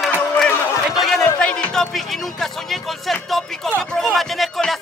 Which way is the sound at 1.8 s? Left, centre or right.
Centre.